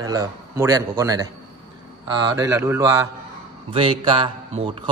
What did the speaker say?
L model của con này này. Đây là đôi loa VK10.